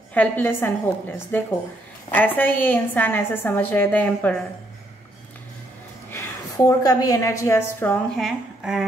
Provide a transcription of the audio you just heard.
Helpless and hopeless. देखो ऐसा ये इंसान ऐसा समझ रहे थे। एम्परर 4 का भी एनर्जी आज स्ट्रांग है।